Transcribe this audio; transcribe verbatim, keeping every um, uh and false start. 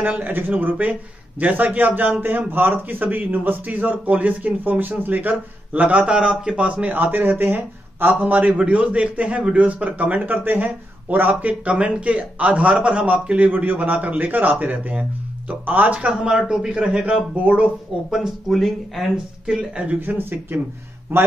Channel education गुरु पे। जैसा कि आप जानते हैं, भारत की सभी यूनिवर्सिटीज और कॉलेजेस की इंफॉर्मेशन लेकर लगातार आपके पास में आते रहते हैं। आप हमारे वीडियोस देखते हैं, वीडियोस पर कमेंट करते हैं और आपके कमेंट के आधार पर हम आपके लिए वीडियो बनाकर लेकर आते रहते हैं। तो आज का हमारा टॉपिक रहेगा Board of Open Schooling and Skill Education Sikkim.